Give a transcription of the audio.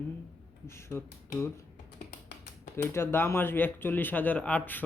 70। তো এটার দাম আসবে 41,800।